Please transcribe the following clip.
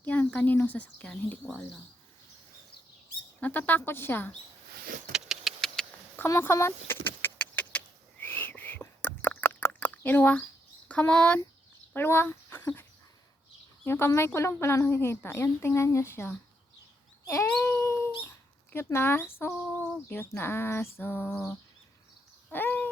Yan, kaninong sasakyan? Hindi ko alam. Natatakot siya. Come on, come on. 이리 와. Come on. 빨리 와. Yung kamay ko lang pala nakikita. Yan, tingnan niyo siya. Eh, cute na aso. Cute na aso. Ay.